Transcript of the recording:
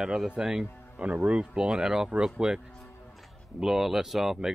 That other thing on the roof, blowing that off real quick. Blow all this off, make